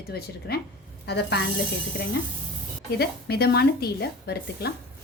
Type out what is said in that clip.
எடுத்து வச்சுருக்கிறேன். அதை பேனில் சேர்த்துக்கிறேங்க. இதை மிதமான தீயில் வறுத்துக்கலாம்.